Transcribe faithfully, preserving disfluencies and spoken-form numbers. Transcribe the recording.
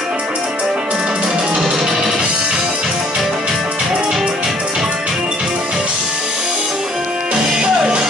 (no speech)